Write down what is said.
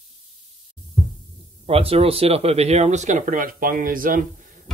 Right, so we're all set up over here. I'm just going to pretty much bung these in.